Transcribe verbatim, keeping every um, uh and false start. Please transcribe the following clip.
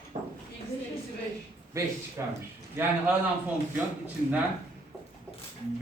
X eksi beş. beş çıkarmış. Yani aranan fonksiyon içinden.